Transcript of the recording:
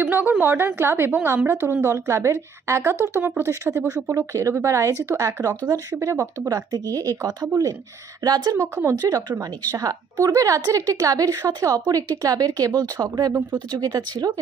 Shibnagar modern club এবং আমরা তরুণ দল ক্লাবের ৭১তম প্রতিষ্ঠা দিবস উপলক্ষে রবিবার আয়োজিত এক রক্তদান শিবিরে বক্তব্য রাখতে গিয়ে এই কথা বললেন রাজ্যের মুখ্যমন্ত্রী ডক্টর মানিক সাহা। পূর্বে রাজ্যের একটি ক্লাবের সাথে অপর একটি ক্লাবের কেবল ঝগড়া এবং প্রতিযোগিতা ছিল।